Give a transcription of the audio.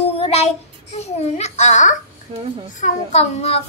Vô đây nó ở không còn.